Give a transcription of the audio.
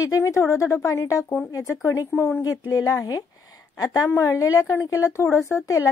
इथे मी थोडं थोडं पाणी टाकून याचं कणिक मळून घेतलेलं आहे. आता मळलेल्या कणकेला थोडंसं तेलात.